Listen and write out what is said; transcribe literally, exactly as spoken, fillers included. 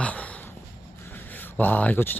와, 이거 진짜.